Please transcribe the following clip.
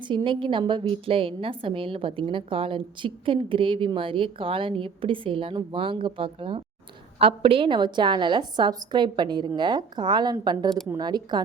இன்றைக்கி நம்ம வீட்டில் என்ன சமையல்னு பார்த்தீங்கன்னா, காளான் சிக்கன் கிரேவி மாதிரியே காளான் எப்படி செய்யலான்னு வாங்க பார்க்கலாம். அப்படியே நம்ம சேனலை சப்ஸ்கிரைப் பண்ணிடுங்க. காளான் பண்ணுறதுக்கு முன்னாடி.